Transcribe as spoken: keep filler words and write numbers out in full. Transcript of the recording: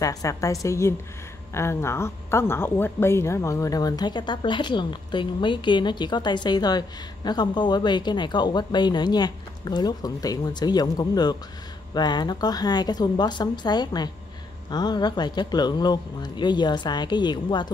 Sạc sạc Type C zin, à, ngõ có ngõ u ét bê nữa mọi người nè. Mình thấy cái tablet lần đầu tiên, mấy kia nó chỉ có Type C thôi, nó không có u ét bê, cái này có u ét bê nữa nha. Đôi lúc thuận tiện mình sử dụng cũng được. Và nó có hai cái toolbox sấm sét nè, đó, rất là chất lượng luôn. Mà bây giờ xài cái gì cũng qua.